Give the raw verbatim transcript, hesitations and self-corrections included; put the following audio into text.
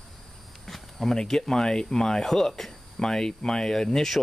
I'm gonna get my, my hook, my, my initial